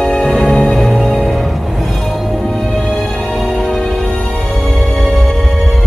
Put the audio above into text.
(no speech)